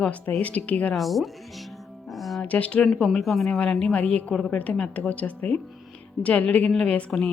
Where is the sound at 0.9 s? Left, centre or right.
Centre.